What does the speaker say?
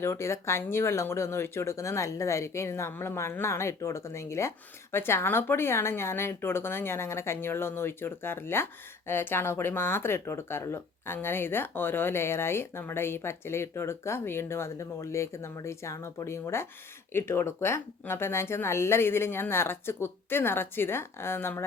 ചെയ്ത കഞ്ഞിവെള്ളം കൂടി ഒന്ന് ഒഴിച്ചു കൊടുക്കുന്നത് നല്ലതായിരിക്കും. ഇനി നമ്മൾ മണ്ണാണ് ഇട്ട് കൊടുക്കുന്നതെങ്കിൽ. അപ്പോൾ ചാണകപ്പൊടിയാണ് ഞാൻ ഇട്ട് കൊടുക്കുന്നത്. ഞാനങ്ങനെ കഞ്ഞിവെള്ളം ഒന്നും ഒഴിച്ചു കൊടുക്കാറില്ല, ചാണകപ്പൊടി മാത്രമേ ഇട്ട് കൊടുക്കാറുള്ളൂ. അങ്ങനെ ഇത് ഓരോ ലെയറായി നമ്മുടെ ഈ പച്ചില ഇട്ട് കൊടുക്കുക. വീണ്ടും അതിന്റെ മുകളിലേക്ക് നമ്മുടെ ഈ ചാണകപ്പൊടിയും കൂടെ ഇട്ട് കൊടുക്കുക. അപ്പോൾ എന്താണെന്ന് വെച്ചാൽ നല്ല രീതിയിൽ ഞാൻ നിറച്ച് കുത്തി നിറച്ചിത് നമ്മുടെ.